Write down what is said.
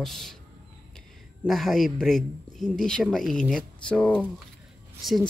Na hybrid, hindi siya mainit. So, since